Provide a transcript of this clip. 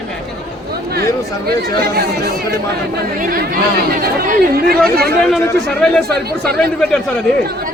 మీరు సర్వే చేయాలనుకుంటే ఒకటి మా తరపున మేము ఇన్ని రోజులు 100 ఏళ్ళ నుంచి సర్వే లేదు సార్. ఇప్పుడు సర్వే ఎందుకు పెట్టారు సార్ అది?